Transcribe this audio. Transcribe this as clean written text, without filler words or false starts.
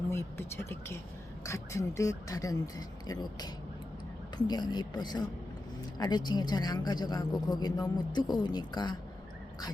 너무 이쁘죠? 이렇게 같은 듯 다른 듯 이렇게 풍경이 이뻐서 아래층에 잘 안 가져가고 거기 너무 뜨거우니까.